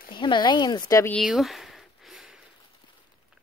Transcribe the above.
The Himalayans W.